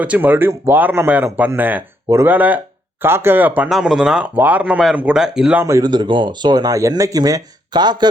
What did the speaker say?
வச்சு மறுபடியும் வாரணமாயிரம் பண்ணேன். ஒருவேளை காக்க பண்ணாமல் இருந்தேன்னா வாரணமாயிரம் கூட இல்லாமல் இருந்திருக்கும். ஸோ நான் என்றைக்குமே காக்க.